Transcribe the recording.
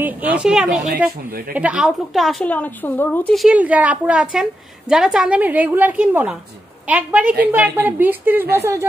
এসেই আমি এটা আউটলুকটা আসলে অনেক সুন্দর। রুচিশীল যারা আপুরা আছেন, যারা চান যে আমি রেগুলার কিনবো না, একবারই কিনবো, একবারে 20-30 বছরের জন্য।